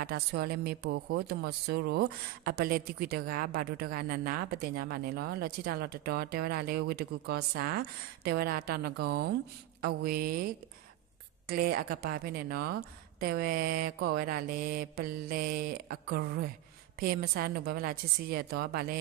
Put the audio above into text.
တၢ်ဆှၢအီၤလၢမ့ၣ်ပိၢ်အဃိ သုးမီၤစိရိၤအပလဲသံကွံာ်တဂၤ ဘၣ်ဒိတဂၤနးနး ပသ့ၣ်ညါဘၣ်န့ၣ်လီၤ. လီၢ်ခံတၢ်လီၢ်တတီၤ တဲဝဲဒၣ်လၢဝ့ၢ်တကူၣ်ကီၢ်ဆၣ် တဲဝဲဒၣ်တၢ်နကိ အဝ့ၢ် ကျဲအကပၤဖဲန့ၣ်နီၤ တဲဝဲကိးဝဲဒၣ်လၢပလဲအကရၢၢ် ဖဲမဆါနိၣ်ဝ့ဘၢၣ်လါ 25 သီ ဘၣ်လၢ